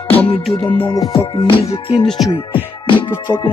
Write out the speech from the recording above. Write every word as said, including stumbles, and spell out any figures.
Coming to the motherfucking music industry. Make a fucking.